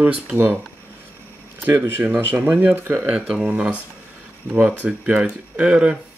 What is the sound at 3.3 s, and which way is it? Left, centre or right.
Speech, centre.